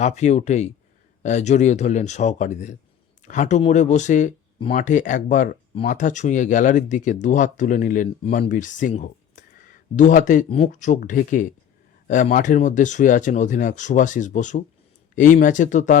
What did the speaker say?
লাফিয়ে উঠেই জড়িয়ে ধরলেন সহকারীদের। হাঁটু মুড়ে বসে মাঠে একবার মাথা ছুঁয়ে গ্যালারির দিকে দুহাত তুলে নিলেন মনবীর সিংহ। দুহাতে মুখ চোখ ঢেকে মাঠের মধ্যে শুয়ে আছেন অধিনায়ক শুভাশিস বসু। এই ম্যাচে তো তার